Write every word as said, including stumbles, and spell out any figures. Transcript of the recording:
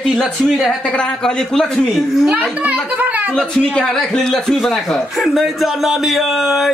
लक्ष्मी रहे तकरा अहाँ कहलियै कुलक्ष्मी, कुलक्ष्मी के अहाँ राखि लेली लक्ष्मी बना कऽ। नहीं जानलियै।